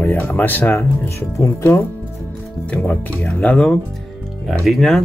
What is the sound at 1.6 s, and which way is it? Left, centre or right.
Speech, left.